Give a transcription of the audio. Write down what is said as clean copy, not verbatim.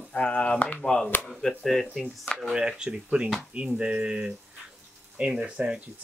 Meanwhile, we've got the things that we're actually putting in the sandwich.